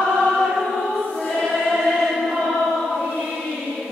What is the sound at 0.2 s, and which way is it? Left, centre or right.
Choir, centre.